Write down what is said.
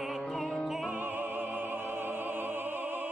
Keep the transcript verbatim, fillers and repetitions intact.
Ton.